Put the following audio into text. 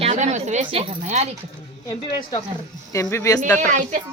MBBS doctor. MBBS doctor.